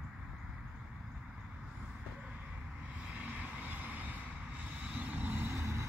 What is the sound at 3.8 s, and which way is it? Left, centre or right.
Vehicle, right.